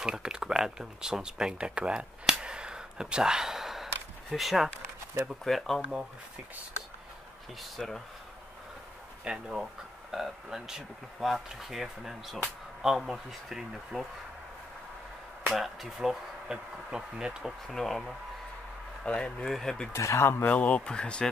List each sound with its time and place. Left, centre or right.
0.0 s speech: centre
2.4 s a sound: centre
5.4 s speech: centre
5.8 s speech: centre
7.7 s speech: centre
9.2 s speech: centre
15.5 s speech: centre
17.4 s speech: centre
19.0 s speech: left
19.4 s speech: centre
19.9 s speech: left
20.4 s speech: left